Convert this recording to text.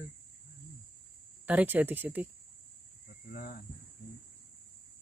Tarik saeutik-saeutik. Pelan.